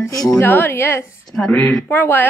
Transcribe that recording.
He's gone, yes. For a while.